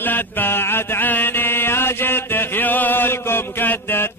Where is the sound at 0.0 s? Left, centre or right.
Left.